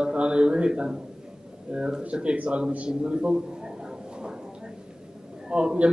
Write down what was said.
Talán a jövő héten, és a kék szalagon is indulni fog. Ugye.